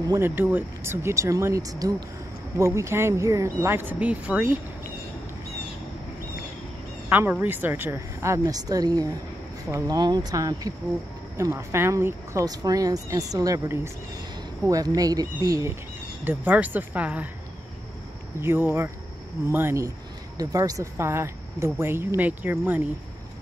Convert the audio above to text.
Want to do it to get your money to do what we came here in life to be free. I'm a researcher. I've been studying for a long time. People in my family, close friends, and celebrities who have made it big. Diversify your money. Diversify the way you make your money.